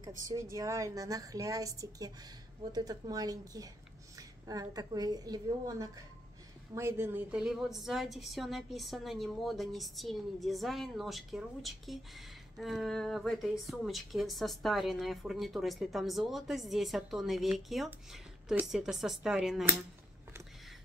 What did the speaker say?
Все идеально, на хлястике. Вот этот маленький такой львенок. Made in Italy. Вот сзади все написано. Ни мода, ни стиль, ни дизайн. Ножки, ручки. В этой сумочке состаренная фурнитура, если там золото. Здесь Ottone Vecchio. То есть это состаренная.